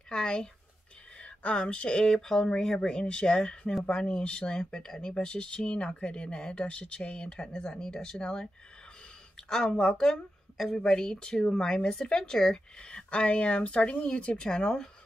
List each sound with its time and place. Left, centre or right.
0.1 s a sound: left
1.2 s speech: left
9.5 s speech: left
11.7 s speech: left